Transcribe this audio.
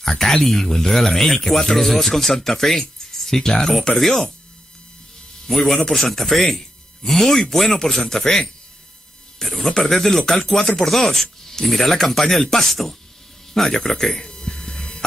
A Cali o en Real América. 4-2 con Santa Fe. Sí, claro. Como perdió. Muy bueno por Santa Fe. Muy bueno por Santa Fe. Pero uno perder del local 4-2. Y mira la campaña del Pasto. No, yo creo que